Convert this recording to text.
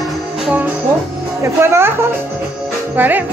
¿Se fue para abajo? ¿Vale?